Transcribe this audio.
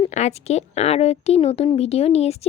আজকে আরও একটি নতুন ভিডিও নিয়ে এসেছি।